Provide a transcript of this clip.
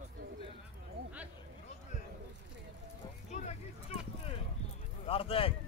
Gardek!